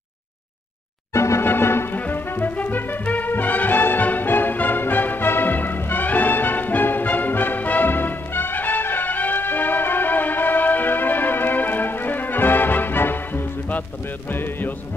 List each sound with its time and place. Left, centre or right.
1.1 s music: left
1.4 s music: left
2.0 s brass instrument: left
14.3 s music: left